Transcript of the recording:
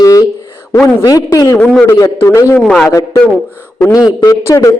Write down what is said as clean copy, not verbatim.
உன் வீட்டில் உன்னுடைய துணையும் ஆகட்டும், நீ பெற்றெடுத்த.